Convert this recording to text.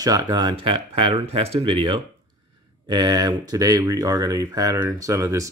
Shotgun pattern testing video. And today we are going to be patterning some of this